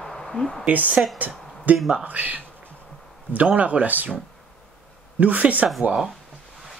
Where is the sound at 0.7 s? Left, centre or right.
Right.